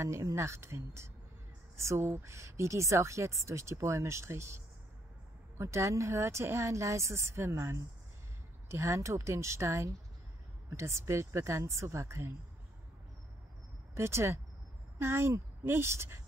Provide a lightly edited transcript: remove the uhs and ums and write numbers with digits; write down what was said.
Im Nachtwind, so wie diese auch jetzt durch die Bäume strich. Und dann hörte er ein leises Wimmern. Die Hand hob den Stein und das Bild begann zu wackeln. Bitte, nein, nicht!